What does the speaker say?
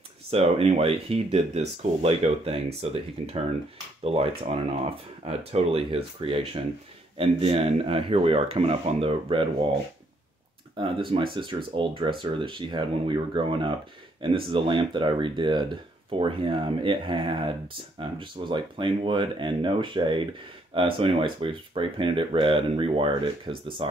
So anyway, he did this cool Lego thing so that he can turn the lights on and off. Totally his creation. And then here we are coming up on the red wall. This is my sister's old dresser that she had when we were growing up. And this is a lamp that I redid for him. It had just was like plain wood and no shade. So anyways, we spray painted it red and rewired it because the